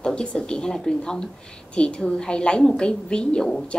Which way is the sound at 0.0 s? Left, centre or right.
Centre.